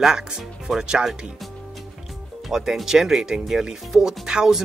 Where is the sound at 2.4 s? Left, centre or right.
Centre.